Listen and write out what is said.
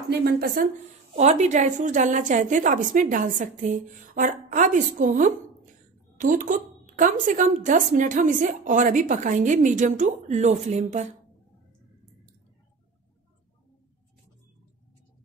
अपने मनपसंद और भी ड्राई फ्रूट्स डालना चाहते हैं तो आप इसमें डाल सकते हैं। और अब इसको हम दूध को कम से कम 10 मिनट हम इसे और अभी पकाएंगे medium to low flame पर।